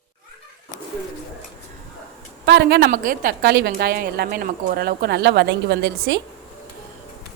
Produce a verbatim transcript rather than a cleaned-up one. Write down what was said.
பாருங்கள், நமக்கு தக்காளி வெங்காயம் எல்லாமே நமக்கு ஓரளவுக்கு நல்லா வதங்கி வந்துடுச்சு.